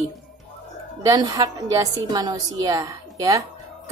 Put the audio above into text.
Dan hak asasi manusia ya.